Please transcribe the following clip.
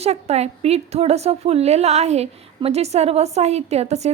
शकताय पीठ थोडंसं फुललेलं आहे, म्हणजे सर्व साहित्य तसेच.